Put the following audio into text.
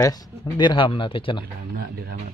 Dirham na teh cenah. Dirhamna, dirhamna.